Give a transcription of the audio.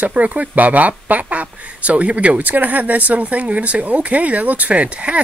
Up real quick. Bop, bop, bop, bop. So here we go. It's going to have this little thing. You're going to say, okay, that looks fantastic.